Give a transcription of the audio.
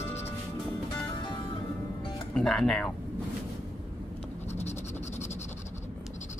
Not now.